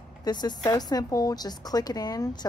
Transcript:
This is so simple. Just click it in to